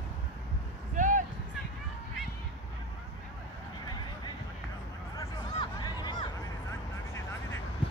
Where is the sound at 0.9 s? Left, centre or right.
Right.